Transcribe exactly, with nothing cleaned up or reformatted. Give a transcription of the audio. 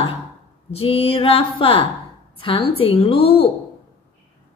Giraffe 长颈鹿。